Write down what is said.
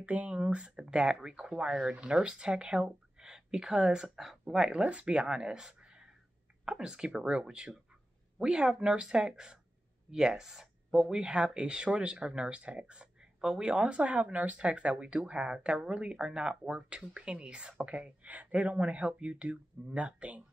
Things that require nurse tech help, because, like, let's be honest, I'm just keep it real with you. We have nurse techs, yes, but we have a shortage of nurse techs. But we also have nurse techs that we do have that really are not worth two pennies, okay? They don't want to help you do nothing.